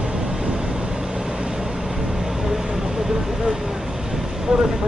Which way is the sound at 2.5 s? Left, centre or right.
Centre.